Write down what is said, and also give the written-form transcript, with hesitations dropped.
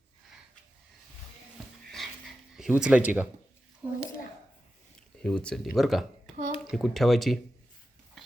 ही उचलायची का? ही उचलली बरं का? हो. ही कुठे ठेवायची?